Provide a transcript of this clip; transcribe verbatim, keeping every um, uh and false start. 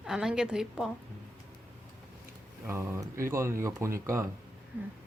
안 한 게 더 이뻐. 어, 일 권 이거 보니까 응.